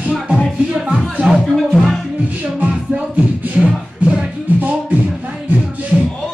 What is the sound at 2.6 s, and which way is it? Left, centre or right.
Music, right.